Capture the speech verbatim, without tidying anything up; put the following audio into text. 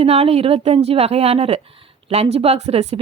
நாலு இருபத்தஞ்சி வகையான lunch box recipe.